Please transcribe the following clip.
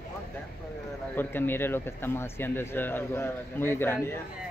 Porque mire lo que estamos haciendo, es algo muy grande.